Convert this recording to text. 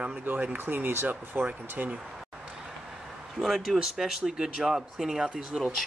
I'm going to go ahead and clean these up before I continue. You want to do a especially good job cleaning out these little